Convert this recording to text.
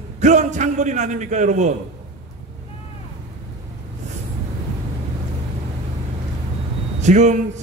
그런 장본인 아닙니까, 여러분? 지금.